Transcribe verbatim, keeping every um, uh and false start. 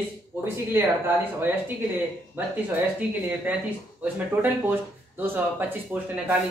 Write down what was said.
O B C के लिए अड़तालीस और एस टी के लिए बत्तीस और एस टी के लिए पैंतीस और इसमें टोटल पोस्ट दो सौ पच्चीस पोस्ट निकाली।